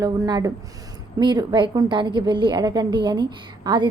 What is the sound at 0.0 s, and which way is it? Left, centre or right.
A woman's voice, centre.